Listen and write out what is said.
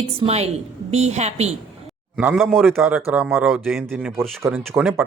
Smile, be happy. Nandamuri Taraka Rama Rao జయంతిని పురస్కరించుకొని.